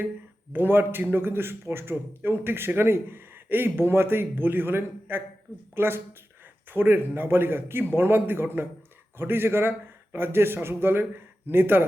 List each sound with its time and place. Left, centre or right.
0.5 s a man's voice: right